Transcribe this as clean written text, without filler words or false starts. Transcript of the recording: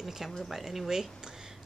In the camera, but anyway.